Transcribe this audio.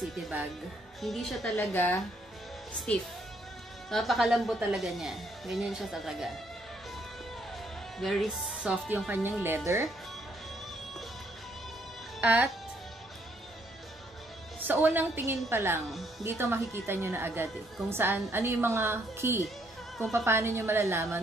City bag. Hindi siya talaga stiff. Napakalambot talaga niya. Ganyan siya talaga. Very soft yung kanyang leather. At sa unang tingin pa lang, dito makikita nyo na agad eh, kung saan, ano yung mga key, kung paano nyo malalaman.